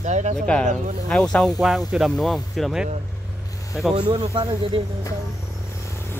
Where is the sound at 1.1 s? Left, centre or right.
Centre.